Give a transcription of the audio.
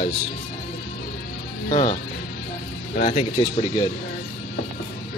Huh. And I think it tastes pretty good.